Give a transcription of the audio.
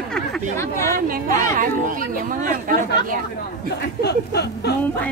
แม่ค้าขายหมูปิ้งยังมางามกันแล้วค่ะเนี่ย หมูไป